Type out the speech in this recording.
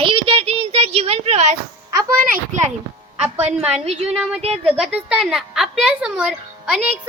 काही विद्यार्थिनींचा जीवन प्रवास आपण ऐकला आहे. आपण मानवी जीवनामध्ये जगत असताना आपल्यासमोर अनेक.